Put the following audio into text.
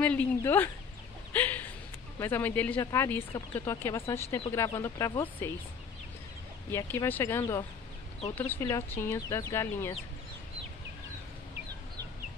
É lindo. Mas a mãe dele já tá arisca, porque eu tô aqui há bastante tempo gravando pra vocês. E aqui vai chegando, ó, outros filhotinhos das galinhas.